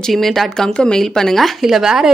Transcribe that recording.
gmail.comக்கு mail பண்ணுங்கள். இல்லை வேறு